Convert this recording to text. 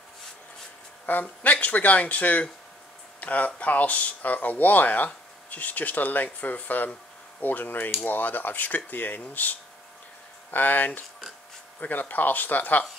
Next we're going to pass a wire, just a length of ordinary wire that I've stripped the ends, and we're going to pass that up.